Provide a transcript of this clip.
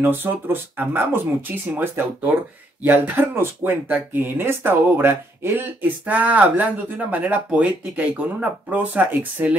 Nosotros amamos muchísimo a este autor y al darnos cuenta que en esta obra él está hablando de una manera poética y con una prosa excelente.